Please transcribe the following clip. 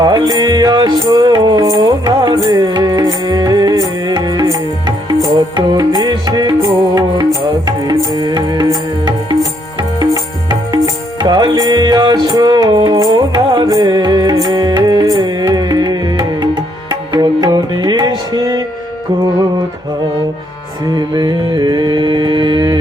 কালিয়া সোনা রে, কত নিশি কোথা ছিলে? কালিয়া সোনা রে, কত নিশি কোথা ছিলে?